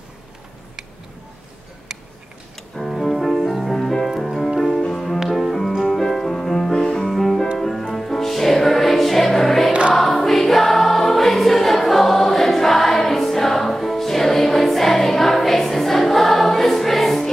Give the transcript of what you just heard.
Shivering, shivering, off we go into the cold and driving snow. Chilly wind setting our faces aglow. This frisky.